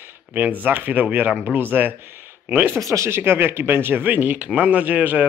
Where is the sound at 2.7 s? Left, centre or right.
Right.